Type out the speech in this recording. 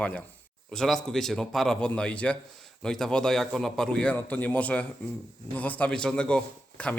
W żelazku, wiecie, no para wodna idzie, no i ta woda jak ona paruje, no to nie może no, zostawić żadnego kamienia.